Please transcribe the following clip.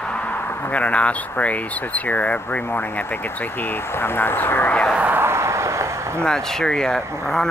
I got an osprey. He sits here every morning. I think it's a he. I'm not sure yet. I'm not sure yet. We're on